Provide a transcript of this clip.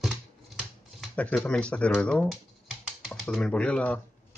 Εντάξει, δεν θα μείνει σταθερό εδώ. Αυτό δεν μείνει πολύ, αλλά.